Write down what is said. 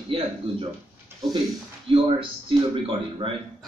Yeah, good job. Okay, you are still recording, right?